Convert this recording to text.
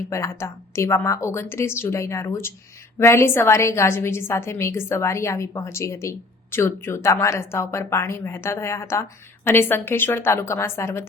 પર હતા. તેવામાં 29 જુલાઈના રોજ વહેલી સવારે ગાજવીજ સાથે મેઘ સવારી આવી પહોંચી હતી. જોત જોતામાં રસ્તાઓ પર પાણી વહેતા થયા હતા અને શંખેશ્વર તાલુકામાં સાર્વત્રિક.